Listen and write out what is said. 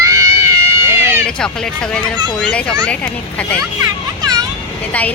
हे बघा, इकडे चॉकलेट सगळेजण फोडलंय चॉकलेट आणि खात आहे. ते ताई.